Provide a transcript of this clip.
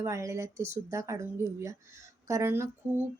वाळलेले आहेत ते सुद्धा काढून घेऊया, कारण ना खूप.